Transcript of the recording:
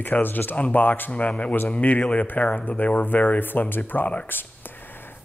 Because just unboxing them, it was immediately apparent that they were very flimsy products.